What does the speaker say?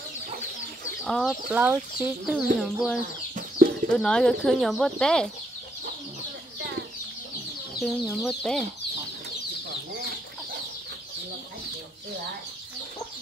Ó, bao chi từ nhỏ buồn. Tôi nói cái khứ nhỏ buồn tê. Khứ nhỏ buồn tê.